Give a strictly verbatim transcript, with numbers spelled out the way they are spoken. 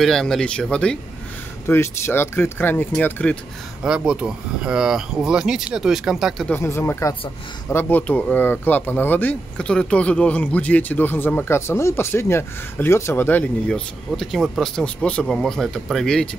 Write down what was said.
Проверяем наличие воды, то есть открыт краник, не открыт, работу э, увлажнителя, то есть контакты должны замыкаться, работу э, клапана воды, который тоже должен гудеть и должен замыкаться. Ну и последнее, льется вода или не льется. Вот таким вот простым способом можно это проверить.